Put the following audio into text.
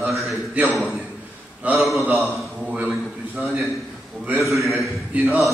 Naše djelovanje. Naravno da ovo veliko priznanje obvezuje i nas.